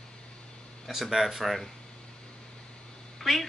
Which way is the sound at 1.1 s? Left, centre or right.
Centre.